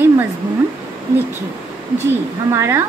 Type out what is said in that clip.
मज़मून लिखें। जी, हमारा।